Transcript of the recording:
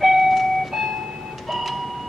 (no speech)